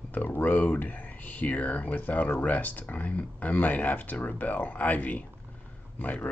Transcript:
The road here without a rest. I might have to rebel. Ivy might.